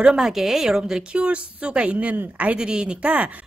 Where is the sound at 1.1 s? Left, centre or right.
Right.